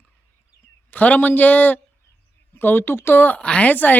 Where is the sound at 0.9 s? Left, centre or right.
Left.